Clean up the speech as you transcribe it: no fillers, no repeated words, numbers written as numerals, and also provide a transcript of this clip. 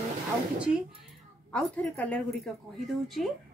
ଆଉ ଥରେ କଲର୍ ଗୁଡ଼ିକ କହିଦେଉଛି।